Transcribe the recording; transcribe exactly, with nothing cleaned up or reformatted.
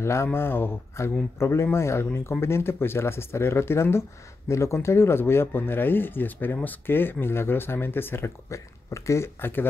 Lama o algún problema, algún inconveniente, pues ya las estaré retirando. De lo contrario, las voy a poner ahí y esperemos que milagrosamente se recuperen, porque hay que dar.